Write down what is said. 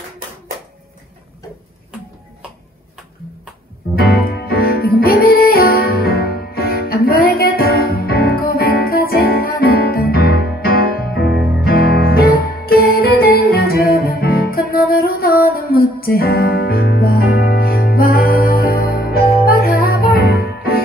이건 비밀이야. 아무에게도 고백하지 않았던 이야기를 들려주면 그 눈으로 너는 묻지. How, why, why, whatever.